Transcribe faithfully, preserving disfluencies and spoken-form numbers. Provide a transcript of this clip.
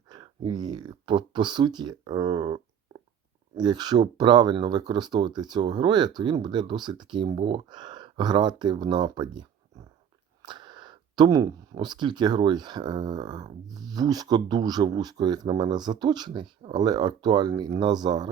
І по, по суті, е, якщо правильно використовувати цього героя, то він буде досить таки імбово грати в нападі. Тому, оскільки герой е, вузько, дуже вузько, як на мене, заточений, але актуальний на зараз.